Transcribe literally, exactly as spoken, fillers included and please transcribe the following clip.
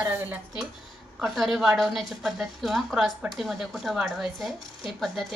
करावी लागते. कटोरी वाढवण्याची पद्धत किंवा क्रॉसपट्टीमध्ये कुठं वाढवायचं आहे ते पद्धत.